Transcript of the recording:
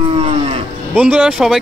বন্ধুরা সবাই।